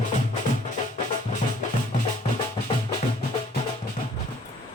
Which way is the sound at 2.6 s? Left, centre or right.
Left.